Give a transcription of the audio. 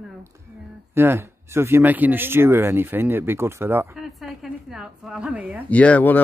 Yeah. Yeah. So if you're making a stew or anything, it'd be good for that. Can I take anything out while I'm here? Yeah, what